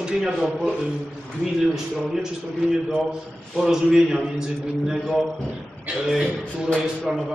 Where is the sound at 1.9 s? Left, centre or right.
Centre.